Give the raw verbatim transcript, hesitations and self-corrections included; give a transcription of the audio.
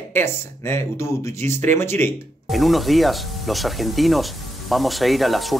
Essa, né? O do, do de extrema direita. En unos días, los argentinos vamos a ir a las urnas.